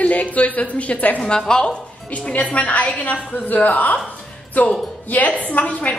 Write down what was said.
Gelegt. So, ich setze mich jetzt einfach mal rauf. Ich bin jetzt mein eigener Friseur. So, jetzt mache ich mein